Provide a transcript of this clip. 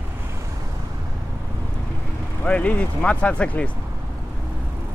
Вы видите, мотоциклист.